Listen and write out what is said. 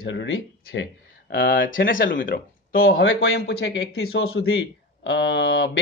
જરૂરી છે. છે ને સહેલું મિત્રો? તો હવે કોઈ એમ પૂછે કે 1થી 100 સુધી.